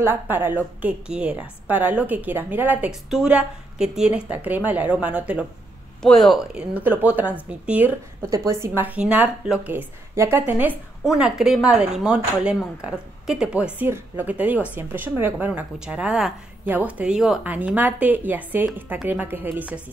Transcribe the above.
Para lo que quieras, para lo que quieras. Mira la textura que tiene esta crema, el aroma no te lo puedo transmitir, no te puedes imaginar lo que es. Y acá tenés una crema de limón o lemon curd. ¿Qué te puedo decir? Lo que te digo siempre, yo me voy a comer una cucharada y a vos te digo, animate y hacé esta crema que es deliciosísima.